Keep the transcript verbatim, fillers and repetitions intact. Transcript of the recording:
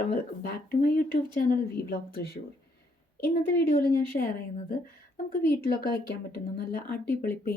Welcome back to my YouTube channel V Vlog Thrissur. ഇന്നത്തെ വീഡിയോയിൽ ഞാൻ ഷെയർ ചെയ്യുന്നത് നമുക്ക് വീട്ടിലൊക്കെ വെക്കാൻ പറ്റുന്ന നല്ല അടിപൊളി.